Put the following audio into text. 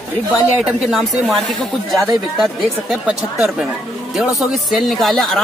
Rib वाली item के नाम से मार्केट में कुछ ज्यादा ही बिकता है। देख सकते हैं 75 रुपए में 150 की सेल निकाले।